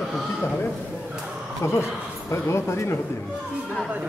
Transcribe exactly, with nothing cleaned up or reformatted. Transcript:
Juntitas, a ver. Los dos, los dos padrinos lo tienen.